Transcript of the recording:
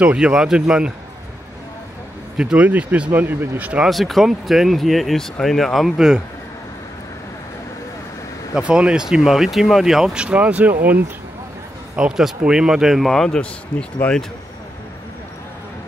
So, hier wartet man geduldig, bis man über die Straße kommt, denn hier ist eine Ampel. Da vorne ist die Maritima, die Hauptstraße, und auch das Poema del Mar, das nicht weit.